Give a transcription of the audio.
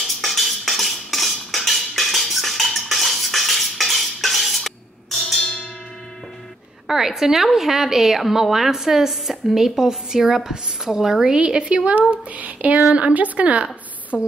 All right, so now we have a molasses maple syrup slurry, if you will, and I'm just gonna